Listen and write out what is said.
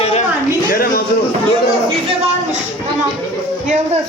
Kerem hazır ol. Yıldız yüze varmış. Tamam. Yıldız.